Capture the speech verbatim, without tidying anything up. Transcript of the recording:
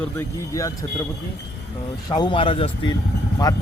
करतोय की जे आज छत्रपती अ, शाहू महाराज असतील, महात्मा.